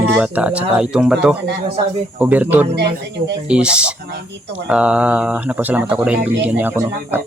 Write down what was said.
Diwata at saka itong bato, Overtod, is nagpasalamat ako dahil binigyan niya ako, no. At